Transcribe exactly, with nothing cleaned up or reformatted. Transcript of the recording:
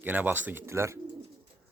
Gene bastı gittiler.